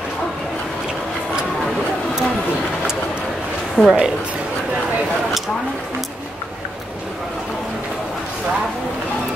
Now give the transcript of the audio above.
Right.